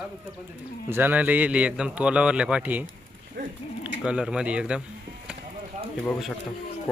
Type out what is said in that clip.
जणायला येईल एकदम तोलावरल्या पाठी, कलरमध्ये एकदम. हे बघू शकता.